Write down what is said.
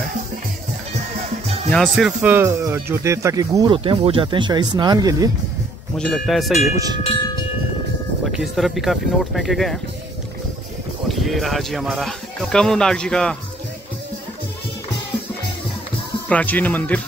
यहाँ सिर्फ जो देवता के गूर होते हैं वो जाते हैं शाही स्नान के लिए, मुझे लगता है ऐसा ही है कुछ। बाकी इस तरफ भी काफ़ी नोट फेंके गए हैं। और ये रहा जी हमारा कमरूनाग जी का प्राचीन मंदिर।